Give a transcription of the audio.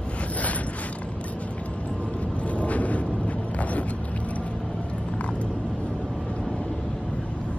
(no speech)